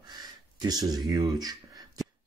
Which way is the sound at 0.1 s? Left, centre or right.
Right.